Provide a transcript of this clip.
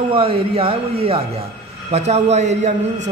हुआ एरिया है वो ये आ गया। बचा हुआ एरिया मीन्स।